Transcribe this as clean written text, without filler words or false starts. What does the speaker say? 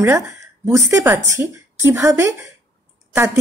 আমরা বুঝতে পারছি কিভাবে তার।